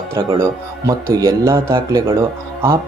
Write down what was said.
ಪತ್ರಗಳು ಮತ್ತು ಎಲ್ಲ ದಾಖಲೆಗಳು ಆ.